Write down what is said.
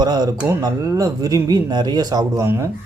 இருக்கும். நல்லா விரும்பி நிறைய சாப்பிடுவாங்க.